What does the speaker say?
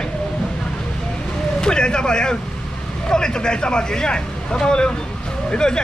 几个300条，到底10个300条啥？300块，你多少？